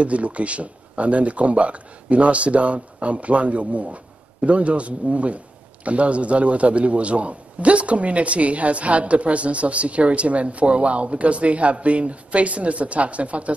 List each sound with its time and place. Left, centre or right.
0.0 s a man's voice: right